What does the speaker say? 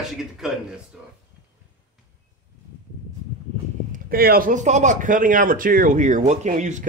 Actually get to cutting this stuff. Okay, y'all, so let's talk about cutting our material here. What can we use to